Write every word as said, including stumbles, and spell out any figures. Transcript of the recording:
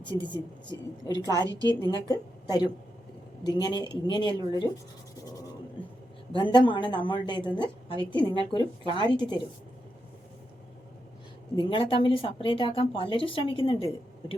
ചിന്തിച്ച് ഒരു ക്ലാരിറ്റി നിങ്ങൾക്ക് തരും. ഇതിങ്ങനെ ഇങ്ങനെയുള്ളൊരു ബന്ധമാണ് നമ്മളുടേതെന്ന് ആ വ്യക്തി നിങ്ങൾക്കൊരു ക്ലാരിറ്റി തരും. നിങ്ങളെ തമ്മിൽ സെപ്പറേറ്റ് ആക്കാൻ പലരും ശ്രമിക്കുന്നുണ്ട്. ഒരു.